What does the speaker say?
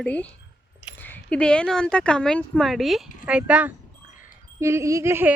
ನೋಡಿ, ಇದೇನು ಅಂತ ಕಮೆಂಟ್ ಮಾಡಿ ಆಯಿತಾ. ಇಲ್ಲಿ ಈಗಲೇ.